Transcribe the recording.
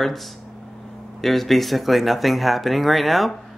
There's basically nothing happening right now.